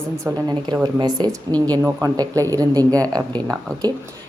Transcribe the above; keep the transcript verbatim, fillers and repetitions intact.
சொல்ல நினைக்கிற ஒரு மெசேஜ், நீங்கள் நோ கான்டாக்டில் இருந்தீங்க அப்படின்னா, ஓகே.